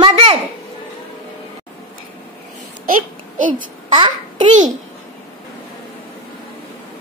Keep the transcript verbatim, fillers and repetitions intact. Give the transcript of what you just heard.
Mother. It is a tree.